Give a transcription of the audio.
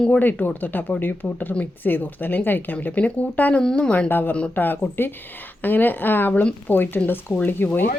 കൂടെ ഇട്ട് കൊടുത്തിട്ട് ആ പൊടി ഉപ്പ് ഇട്ടിട്ട് മിക്സ് ചെയ്ത് കൊടുത്തു, അല്ലെങ്കിൽ കഴിക്കാൻ പറ്റില്ല. പിന്നെ കൂട്ടാനൊന്നും വേണ്ട പറഞ്ഞു കേട്ടോ ആ കുട്ടി. അങ്ങനെ അവളും പോയിട്ടുണ്ട്, സ്കൂളിലേക്ക് പോയി.